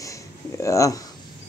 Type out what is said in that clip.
Yeah.